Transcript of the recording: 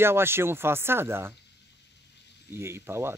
Się fasada jej pałacu.